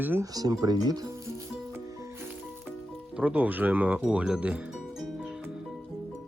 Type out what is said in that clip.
Друзі, всім привіт! Продовжуємо огляди.